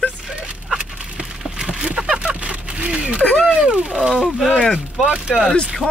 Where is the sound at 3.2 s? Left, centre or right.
Left.